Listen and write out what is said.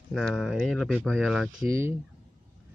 Nah, ini lebih bahaya lagi.